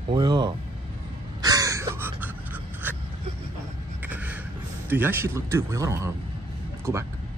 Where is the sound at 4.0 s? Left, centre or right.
Centre.